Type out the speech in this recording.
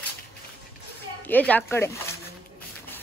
ये जाकड आहे.